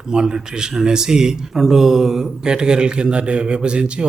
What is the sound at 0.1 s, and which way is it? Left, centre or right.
A man's voice, centre.